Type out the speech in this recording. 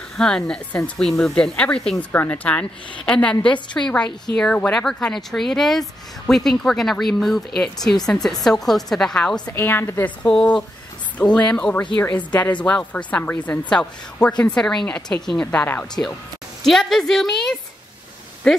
ton since we moved in. Everything's grown a ton. And then this tree right here, whatever kind of tree it is, we think we're gonna remove it too since it's so close to the house, and this whole limb over here is dead as well for some reason. So we're considering taking that out too. Do you have the zoomies? This